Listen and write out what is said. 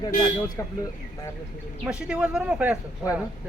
जागेवरच का आपलं बाहेर? म्हशी दिवसभर मोकळे असतात. होय ना?